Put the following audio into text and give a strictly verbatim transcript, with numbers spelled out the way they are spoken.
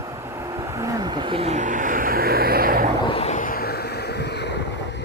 งามจ้ะพี่น้อง